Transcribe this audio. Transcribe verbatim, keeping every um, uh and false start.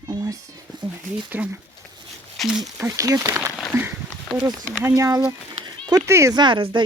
Ось, ой, вітром мій пакет порозганяло. Коти зараз дай.